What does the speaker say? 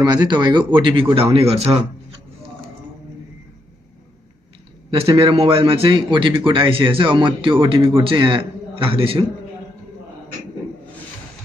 चाहिँ तपाईको OTP code आउने गर्छ। जस्तै मेरो मोबाइलमा चाहिँ ओटिपी कोड आइसकेको छ। अब म त्यो ओटिपी कोड चाहिँ यहाँ राख्दैछु।